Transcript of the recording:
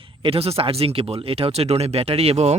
এটা হচ্ছে charging cable, এটা হচ্ছে ড্রোনের ব্যাটারি এবং।